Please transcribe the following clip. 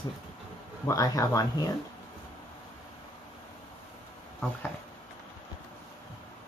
What I have on hand. Okay.